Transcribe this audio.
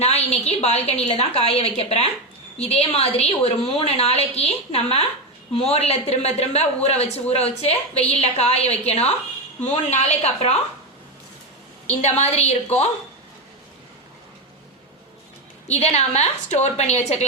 நான் இன்னைக்கு பால்கனியில் தான் காய வைக்க போகிறேன். இதே மாதிரி ஒரு 3 நாளைக்கு நம்ம மோரில் திரும்ப திரும்ப ஊற வச்சு ஊற வச்சு வெயிலில் காய வைக்கணும். 3 நாளைக்கு அப்புறம் இந்த மாதிரி இருக்கும். இதை நாம் ஸ்டோர் பண்ணி வச்சுக்கலாம்.